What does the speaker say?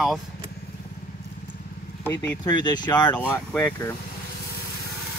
We'd be through this yard a lot quicker.